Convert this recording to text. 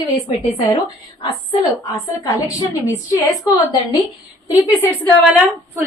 వేసి పెట్టేశారు. అస్సలు అసలు కలెక్షన్ ని మిస్ చేసుకోవద్దండి. Three piece sets కావాలా? ఫుల్.